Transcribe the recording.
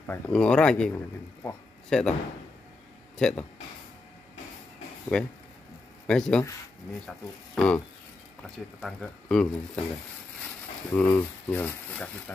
Ora iki. Wah. Sik to. Sik to. Weh. Wes yo. Ini satu. Kasih tetangga. Tetangga. Ya. Dikasih.